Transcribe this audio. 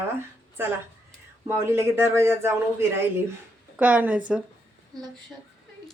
चला, माऊली लगेच दरवाज्यात जाऊन उभी राहिली. काय आणायचं? लक्षात.